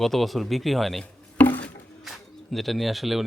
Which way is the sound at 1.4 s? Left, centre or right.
Left.